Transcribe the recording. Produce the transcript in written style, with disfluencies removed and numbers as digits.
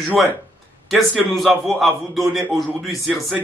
Juin. Qu'est-ce que nous avons à vous donner aujourd'hui sur ce